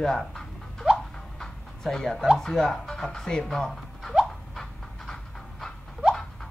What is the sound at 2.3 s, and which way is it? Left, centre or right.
Speech, centre.